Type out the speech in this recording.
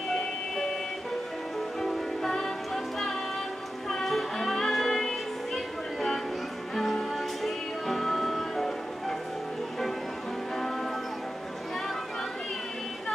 Magbabago ka ay simulan mo na ngayon. Tulungan ka ng Panginoon.